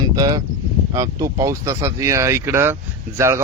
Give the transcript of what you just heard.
तो पाऊस तसाच इकडं जळगाव.